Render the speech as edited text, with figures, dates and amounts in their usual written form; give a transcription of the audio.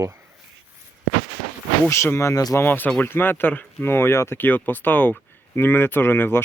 Був ще в мене зламався вольтметр, ну я такий от поставив, і мене теж не влаштовував.